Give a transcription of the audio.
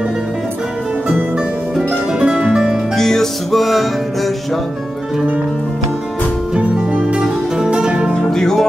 Que a Seveira já morreu. Digo.